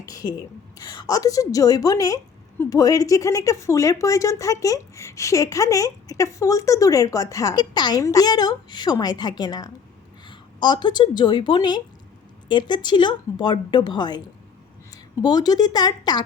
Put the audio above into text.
দেখে। অথচ যৌবনে বউয়ের যেখানে একটা ফুলের প্রয়োজন থাকে, সেখানে একটা ফুল তো দূরের কথা, টাইম দেওয়ারও সময় থাকে না। অথচ যৌবনে এতে ছিল বড্ড ভয়, বউ যদি তার টাকা।